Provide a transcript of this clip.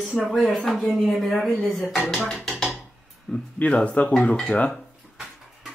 İçine koyarsam kendine beraber lezzet olur. Bak. Biraz da kuyruk yağı.